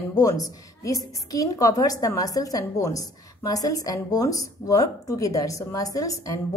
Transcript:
Bones. This skin covers the muscles and bones. Muscles and bones work together. So muscles and